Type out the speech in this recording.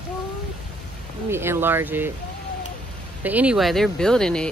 Let me enlarge it. But anyway, they're building it.